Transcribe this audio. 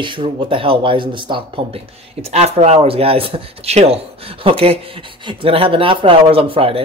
Shroot, what the hell? Why isn't the stock pumping? It's after hours, guys. Chill, okay? It's going to have an after hours on Friday.